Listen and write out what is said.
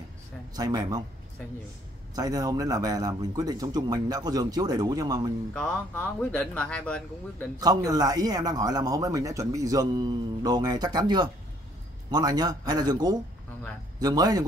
Say. Say mềm không? Say nhiều. Say thế hôm đấy là về là mình quyết định sống chung, mình đã có giường chiếu đầy đủ nhưng mà mình có quyết định mà hai bên cũng quyết định. Không, là ý em đang hỏi là mà hôm đấy mình đã chuẩn bị giường đồ nghề chắc chắn chưa? Ngon lành nhá, hay là giường cũ? Ngon lành. Giường mới hay giường cũ?